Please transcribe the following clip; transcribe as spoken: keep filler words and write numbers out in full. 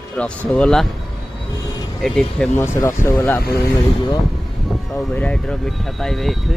ରସଗୋଲା, ଏଠି ଫେମସ୍ ରସଗୋଲା ଆପଣଙ୍କୁ ମିଳିଯିବ। ସବୁ ଭେରାଇଟିର ମିଠା ପାଇବେ ଏଠି।